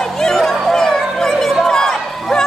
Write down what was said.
You don't care if women die.